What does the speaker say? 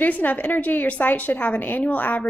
Produce enough energy, your site should have an annual average.